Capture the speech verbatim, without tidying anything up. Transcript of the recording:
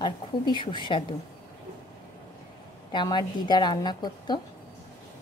আর খুবই সুস্বাদু। এটা আমার দিদা রান্না করতো।